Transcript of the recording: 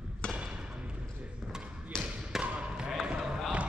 Yeah. Right?